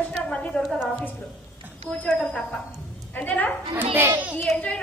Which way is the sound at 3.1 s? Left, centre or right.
Left.